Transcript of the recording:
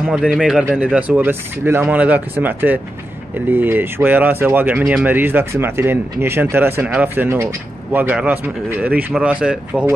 ما أدري ما يغردن إذا سوى، بس للأمانة ذاك سمعته اللي شوية راسه واقع من يم ريش، ذاك سمعت لين نيشنته راسا عرفت انه واقع الراس ريش من راسه، فهو.